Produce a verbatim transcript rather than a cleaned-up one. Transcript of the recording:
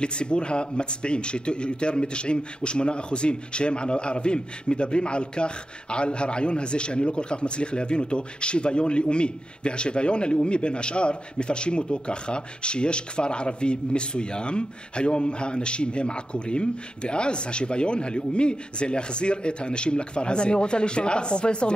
לציבור המצביעים, שיותר מ-תשעים ושמונה אחוזים שהם ערבים, מדברים על כך, על הרעיון הזה שאני לא כל כך מצליח להבין אותו, שוויון לאומי. והשוויון הלאומי בין השאר מפרשים אותו ככה, שיש כפר ערבי מסוים, היום האנשים הם עקורים, ואז השוויון הלאומי זה להחזיר את האנשים לכפר הזה. אז אני רוצה לשאול אותך, פרופסור.